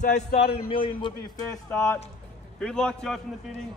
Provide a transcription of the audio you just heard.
Say start at a million would be a fair start. Who'd like to open the bidding?